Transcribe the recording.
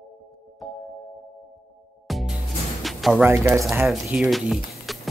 Alright guys, I have here the